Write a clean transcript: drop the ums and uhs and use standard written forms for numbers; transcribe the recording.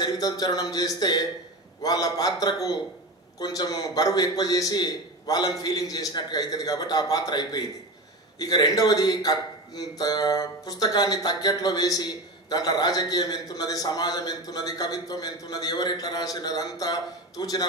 చరితోచ్చరణం చేస్తే వాళ్ళ పాత్రకు కొంచెము బరువు ఎక్కువ చేసి వాళ్ళని ఫీలింగ్ చేసినట్టుగా అవుతుంది కాబట్టి ఆ పాత్ర అయిపోయింది. ఇక రెండవది, పుస్తకాన్ని తక్కెట్లో వేసి దాంట్లో రాజకీయం ఎంతున్నది, సమాజం ఎంతున్నది, కవిత్వం ఎంతున్నది, ఎవరు ఎట్లా రాసినది అంతా తూచిన.